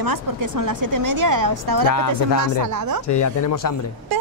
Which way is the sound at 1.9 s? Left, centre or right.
Left.